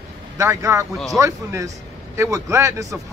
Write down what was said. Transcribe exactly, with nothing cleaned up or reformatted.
Thy God with Uh-huh. joyfulness and with gladness of